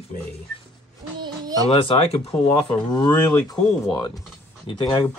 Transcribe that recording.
Me. Unless I could pull off a really cool one. You think I could